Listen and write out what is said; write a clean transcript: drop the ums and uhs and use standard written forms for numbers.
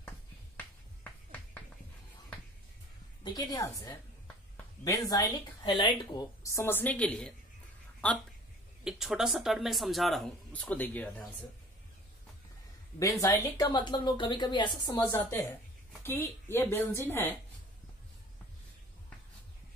देखिए ध्यान से, बेंजाइलिक हैलाइड को समझने के लिए आप एक छोटा सा टर्म में समझा रहा हूं, उसको देखिएगा ध्यान से। बेंजाइलिक का मतलब लोग कभी कभी ऐसा समझ जाते हैं कि ये बेंजीन है।